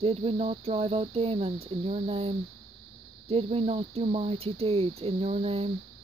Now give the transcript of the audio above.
Did we not drive out demons in your name? Did we not do mighty deeds in your name?